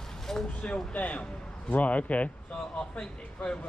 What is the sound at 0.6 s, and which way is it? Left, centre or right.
A man's voice, left.